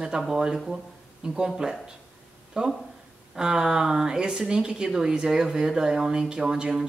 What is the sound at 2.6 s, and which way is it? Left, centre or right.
Speech, centre.